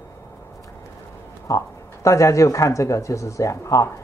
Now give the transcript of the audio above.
好，大家就看这个就是这样哈。